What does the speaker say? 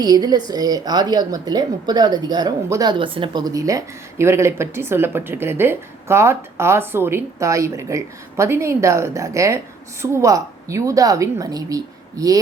எதில்? ஆதியாகமத்தில் 30வது அதிகாரம் 9வது வசன பகுதியில் இவர்களை பற்றி சொல்லப்பட்டிருக்கிறது. காத் ஆசோரின் தாய் இவர்கள். 15வதாக சூவா யூதாவின் மனைவி.